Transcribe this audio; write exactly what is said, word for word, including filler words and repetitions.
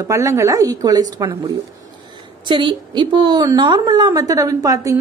பள்ளங்களை equalised பண்ண முடியும். சரி, இப்போ நார்மலா மெத்தட் அப்படின்னு பார்த்தீங்கன்னா.